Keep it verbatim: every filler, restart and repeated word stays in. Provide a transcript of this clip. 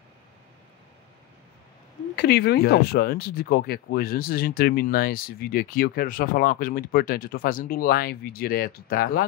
Incrível, então. E olha só, antes de qualquer coisa, antes da gente terminar esse vídeo aqui, eu quero só falar uma coisa muito importante. Eu tô fazendo live direto, tá? Lá.